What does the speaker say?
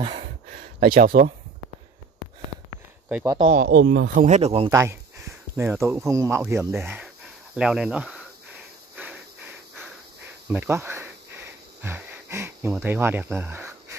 Lại trèo xuống. Cây quá to ôm không hết được vòng tay nên là tôi cũng không mạo hiểm để leo lên nữa. Mệt quá. Nhưng mà thấy hoa đẹp là.